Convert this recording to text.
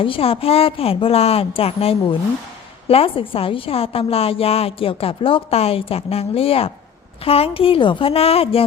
วิชาแพทย์แผนโบราณจากนายหมุน และศึกษาวิชาตำรายาเกี่ยวกับโรคไตจากนางเลียบ ครั้งที่หลวงพ่อนาฏยัง